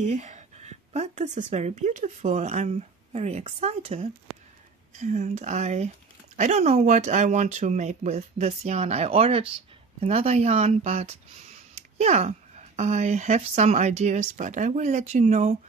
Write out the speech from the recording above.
But this is very beautiful. I'm very excited. And I don't know what I want to make with this yarn. I ordered another yarn, but yeah, I have some ideas, but I will let you know.